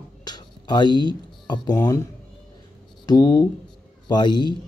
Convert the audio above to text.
I upon 2 pi।